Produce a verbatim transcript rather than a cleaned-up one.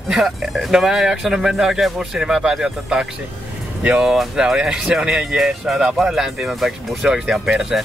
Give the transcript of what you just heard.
No mä en jaksanut mennä oikein bussiin, niin mä päätin ottaa taksi. Joo, se on ihan, se on ihan jees. Tää on paljon lämpimämpää, bussi oikeesti ihan perseen.